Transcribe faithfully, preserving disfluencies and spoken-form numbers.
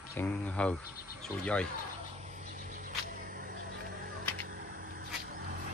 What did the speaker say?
Chân hừ, xù dây.